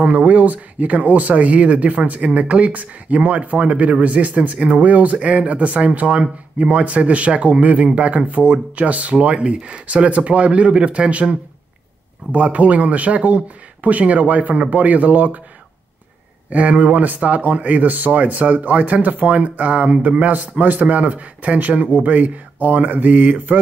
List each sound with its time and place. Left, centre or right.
0.0 s speech: right
16.4 s speech: right